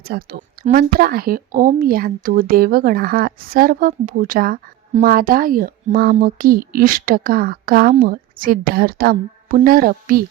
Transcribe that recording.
जातो. मंत्र आहे ओम यांतु देवगणाः सर्व पूजा मादाय मामकी इष्टका काम सिद्धार्थम पुनरपि.